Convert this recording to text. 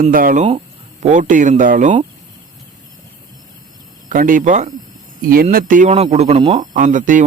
இருந்தாலும் போட்டு இருந்தாலும் கண்டிப்பாக என்ன தீவனம் கொடுக்கணுமோ அந்த தீவனம்.